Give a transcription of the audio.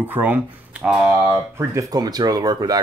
Chrome. Pretty difficult material to work with.